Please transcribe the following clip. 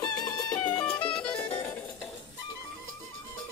(no speech)